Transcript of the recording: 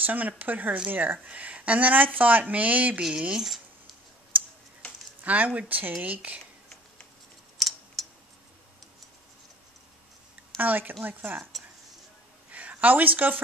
So I'm going to put her there. And then I thought maybe I would take, I like it like that. I always go for